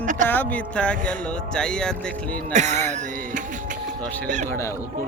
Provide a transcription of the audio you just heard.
বৃথা গেল চাইয়া দেখলি না রে, রসের ঘোড়া উপর।